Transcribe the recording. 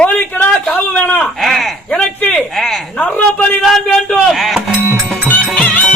கோழிக்கடா காவு வேணாம், எனக்கு நரபலிதான் வேண்டும்.